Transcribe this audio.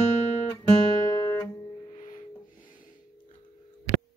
(no speech)